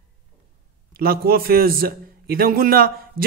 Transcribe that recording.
La coiffeuse. إذا قلنا.